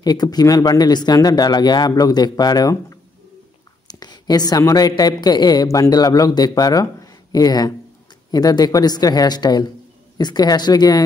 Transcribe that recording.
एक female bundle इसके अंदर डाला गया है, आप लोग देख पा रहे हो। ये समुराई टाइप का ये बंडल आप लोग देख पा रहे हो, ये है। इधर देख पा रहे इसका हेयर स्टाइल, इसके हेयर स्टाइल।